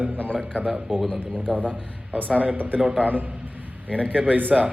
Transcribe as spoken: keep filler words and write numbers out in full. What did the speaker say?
നമ്മളെ കഥ പോകുന്നത്. നമ്മൾ കഥ അവസാന ഘട്ടത്തിലോട്ടാണ്. ഇങ്ങനെയൊക്കെ പൈസ.